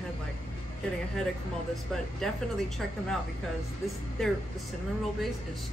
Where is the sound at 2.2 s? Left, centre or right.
Centre.